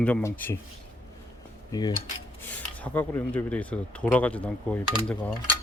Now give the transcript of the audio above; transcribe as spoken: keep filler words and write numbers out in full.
용접망치, 이게 사각으로 용접이 되어 있어서 돌아가지도 않고 이 밴드가.